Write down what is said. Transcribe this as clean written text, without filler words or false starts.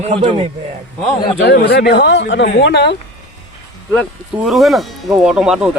ખબર નહીં ભાઈ. હા, હું તમે બધા બેહો અને મો ના પેલા તુરું હે ને ઓટો મારતો.